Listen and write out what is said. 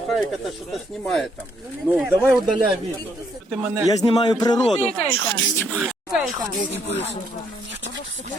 Это что-то снимает там. Ну, давай удаляй видео. Я знімаю природу. Тикайте.